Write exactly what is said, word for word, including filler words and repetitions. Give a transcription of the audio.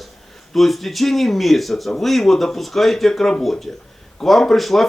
То есть в течение месяца вы его допускаете к работе. К вам пришла.